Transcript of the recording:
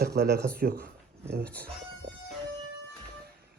Alakası yok. Evet.